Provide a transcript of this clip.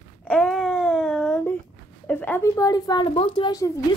And if everybody followed both directions, you.